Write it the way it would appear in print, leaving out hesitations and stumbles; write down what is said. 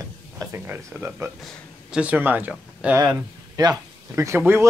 I think I already said that, but just to remind you. And yeah, we will.